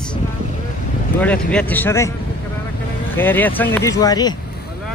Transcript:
جوړې، طبیعت دې ښه دی؟ خیر یې؟ څنګه دي جواري؟